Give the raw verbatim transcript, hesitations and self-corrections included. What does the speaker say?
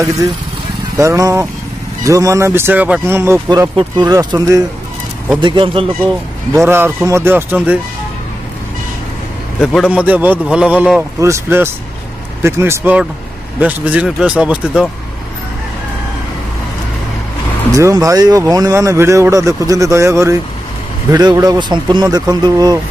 ଲାଗିଛି, କାରଣ ଯେଉଁମାନେ ବିଶାଖାପାଟଣାମ ଓ କୋରାପୁଟ ଟୁରରେ ଆସୁଛନ୍ତି, ଅଧିକାଂଶ ଲୋକ ବରା ଅର୍ଖୁ ମଧ୍ୟ ଆସୁଛନ୍ତି। ଏପଟେ ମଧ୍ୟ ବହୁତ ଭଲ ଭଲ tourist place, picnic spot, best visiting place ଅବସ୍ଥିତ। ଯେଉଁ ଭାଇ ଓ ଭଉଣୀମାନେ ଭିଡ଼ିଓ ଗୁଡ଼ା ଦେଖୁଛନ୍ତି, ଦୟାକରି ଭିଡ଼ିଓ ଗୁଡ଼ାକୁ ସମ୍ପୂର୍ଣ୍ଣ ଦେଖନ୍ତୁ ଓ।